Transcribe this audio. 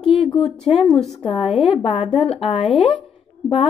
की गुच्छे मुस्काए, बादल आए।